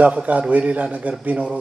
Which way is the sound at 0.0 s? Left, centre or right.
Right.